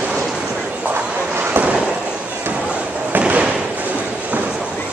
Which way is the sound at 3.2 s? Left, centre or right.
Right.